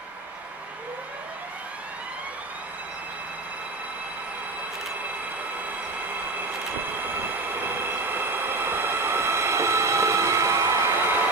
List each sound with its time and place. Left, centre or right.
7.0 s train: right